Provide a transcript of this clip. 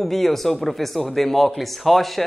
Eu sou o professor Demóclis Rocha.